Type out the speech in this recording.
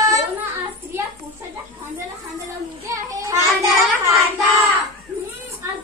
हो ना, आज स्त्रिया पुरुषाच्या खांद्याला खांदा लावून उभ्या आहे. खांद्याला खांदा. आज.